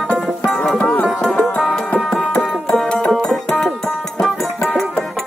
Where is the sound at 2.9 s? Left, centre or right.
Left.